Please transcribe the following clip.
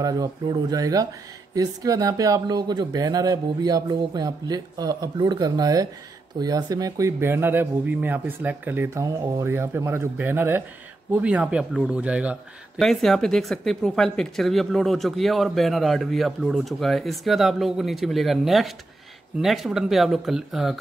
जो अपलोड हो जाएगा। इसके बाद यहाँ पे आप लोगों को जो बैनर है वो भी आप लोगों को यहाँ पे अपलोड करना है। तो यहाँ से मैं कोई बैनर है वो भी मैं यहाँ पे सिलेक्ट कर लेता हूँ और यहाँ पे हमारा जो बैनर है वो भी यहाँ पे अपलोड हो जाएगा। तो गाइस यहाँ पे देख सकते हैं प्रोफाइल पिक्चर भी अपलोड हो चुकी है और बैनर आर्ट भी अपलोड हो चुका है। इसके बाद आप लोगों को नीचे मिलेगा next, next button पे आप लोग